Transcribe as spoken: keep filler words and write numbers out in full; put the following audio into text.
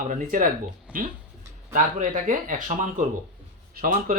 আমরা নিচে রাখবো। হুম, তারপরে এটাকে এক সমান করব, সমান করে।